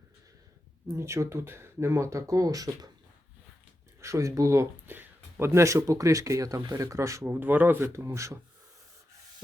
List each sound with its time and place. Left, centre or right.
0.9 s speech: right
4.0 s speech: right
4.9 s speech: right
7.3 s speech: right
7.9 s speech: right